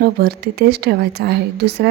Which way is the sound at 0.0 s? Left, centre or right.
Right.